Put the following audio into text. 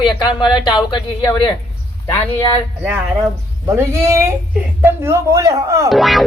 Account મારે ટાળું કરી દીધી આવડે તાની યાર. અલ્યા અરે બલુજી, તમે બીવો બહુ લે. હા.